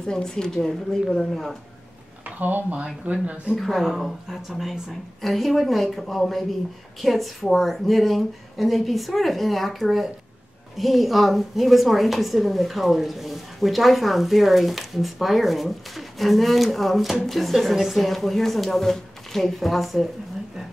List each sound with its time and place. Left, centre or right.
0.0 s speech: centre
2.2 s speech: right
3.5 s a woman's voice: centre